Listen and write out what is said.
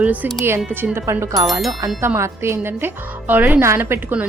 పులుసుకి ఎంత చింతపండు కావాలో అంత మా అత్తయ్య ఏంటంటే ఆల్రెడీ నానపెట్టుకుని.